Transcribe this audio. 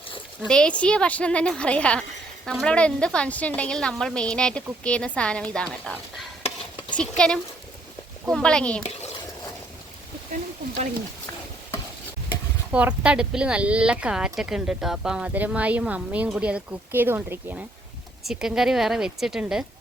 ദേശീയ ഭക്ഷണം തന്നെ പറയാം. നമ്മളവിടെ എന്ത് ഫംഗ്ഷൻ ഉണ്ടെങ്കിലും നമ്മൾ മെയിനായിട്ട് കുക്ക് ചെയ്യുന്ന സാധനം ഇതാണ് കേട്ടോ. ചിക്കനും കുമ്പളങ്ങയും. ചിക്കനും കുമ്പളങ്ങയും. പുറത്തടുപ്പിൽ നല്ല കാറ്റൊക്കെ ഉണ്ട് കേട്ടോ. അപ്പം മധുരമായും അമ്മയും കൂടി അത് കുക്ക് ചെയ്തുകൊണ്ടിരിക്കുകയാണ്. ചിക്കൻ കറി വേറെ വെച്ചിട്ടുണ്ട്.